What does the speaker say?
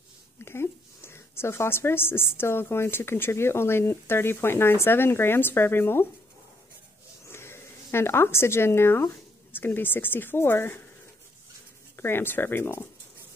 Okay, so phosphorus is still going to contribute only 30.97 grams for every mole. And oxygen now is going to be 64 grams for every mole.